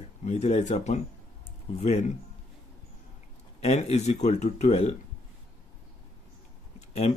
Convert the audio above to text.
मग इथे लिहायचं आपण, when n is equal to 12, m.